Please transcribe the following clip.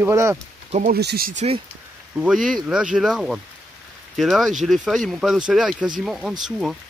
Et voilà comment je suis situé. Vous voyez, là j'ai l'arbre qui est là, j'ai les feuilles et mon panneau solaire est quasiment en dessous. Hein.